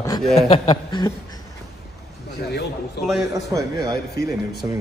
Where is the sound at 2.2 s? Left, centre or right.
Left.